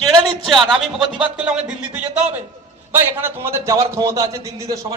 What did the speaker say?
কেড়ে নিচ্ছে। আর আমি প্রতিবাদ করলে আমাকে দিল্লিতে যেতে হবে? ভাই, এখানে তোমাদের যাওয়ার ক্ষমতা আছে দিল্লিতে সবার।